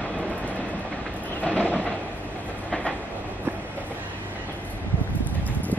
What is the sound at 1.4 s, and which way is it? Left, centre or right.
Train, left.